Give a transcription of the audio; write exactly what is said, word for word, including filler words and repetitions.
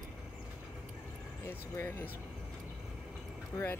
Is where his bread.